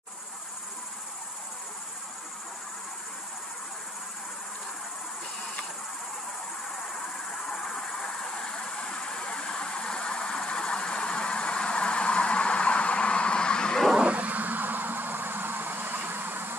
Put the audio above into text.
(no speech)